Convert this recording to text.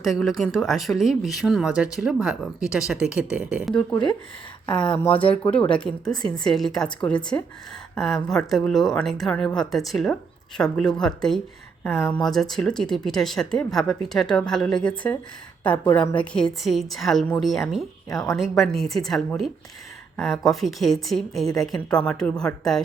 ভর্তাগুলো কিন্তু আসলেই ভীষণ মজার ছিল পিঠার সাথে খেতে। সুন্দর করে মজার করে ওরা কিন্তু সিনসিয়ারলি কাজ করেছে। ভর্তাগুলো অনেক ধরনের ভর্তা ছিল, সবগুলো ভর্তাই মজা ছিল চিতই পিঠার সাথে। ভাপা পিঠাটাও ভালো লেগেছে। তারপর আমরা খেয়েছি ঝালমুড়ি, আমি অনেকবার নিয়েছি ঝালমুড়ি, কফি খেয়েছি। এই যে দেখেন টমেটোর ভর্তা।